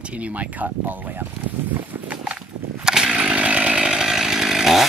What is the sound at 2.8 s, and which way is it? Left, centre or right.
Chainsaw, centre.